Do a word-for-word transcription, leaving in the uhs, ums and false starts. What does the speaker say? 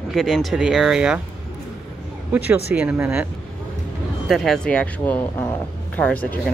Get into the area, which you'll see in a minute, that has the actual uh, cars that you're gonna